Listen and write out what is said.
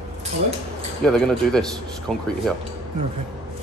Are they? Yeah, they're going to do this. It's concrete here. Okay.